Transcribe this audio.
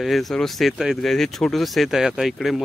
हे सर्व शेत आहेत गाईज. हे छोटंसं शेत आहे. आता इकडे.